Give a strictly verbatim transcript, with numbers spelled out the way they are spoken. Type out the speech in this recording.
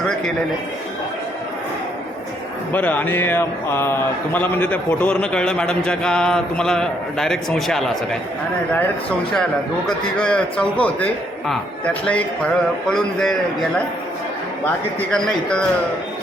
सगळं केलेलं आहे. बरं, आणि अं, तुम्हाला म्हणजे त्या फोटोवरनं कळलं मॅडमच्या का तुम्हाला डायरेक्ट संशय आला असं काय? नाही नाही डायरेक्ट संशय आला. दोघं तिघं चौघं होते. हां. त्यातला एक फळ पळून गे- गेला, बाकी तिघांना इथं.